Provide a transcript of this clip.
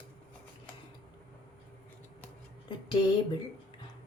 The table.